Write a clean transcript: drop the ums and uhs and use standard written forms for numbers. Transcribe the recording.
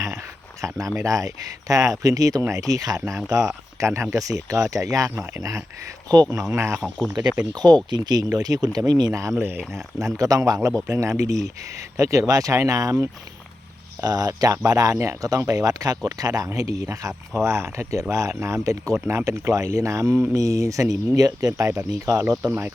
ฮะขาดน้ำไม่ได้ ถ้าพื้นที่ตรงไหนที่ขาดน้ำก็การทำเกษตรก็จะยากหน่อยนะฮะโคกหนองนาของคุณก็จะเป็นโคกจริง ๆ โดยที่คุณจะไม่มีน้ำเลยนะนั้นก็ต้องวางระบบเรื่องน้ำดีๆ ถ้าเกิดว่าใช้น้ำ จากบาดาลเนี่ยก็ต้องไปวัดค่ากรดค่าด่างให้ดีนะครับ เพราะว่าถ้าเกิดว่าน้ำเป็นกรดน้ำเป็นกร่อยหรือน้ำมีสนิมเยอะเกินไปแบบนี้ก็ลดต้นไม้